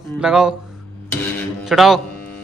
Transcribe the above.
लगाओ, छुड़ाओ।